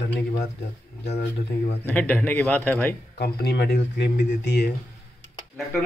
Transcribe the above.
डरने की बात, ज़्यादा डरने की बात नहीं, डरने की बात है भाई। Company medical claim भी देती है।